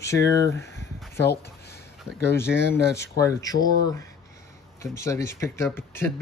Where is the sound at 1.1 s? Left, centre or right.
Left.